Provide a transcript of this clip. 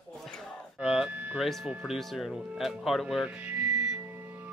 Graceful producer and hard at work.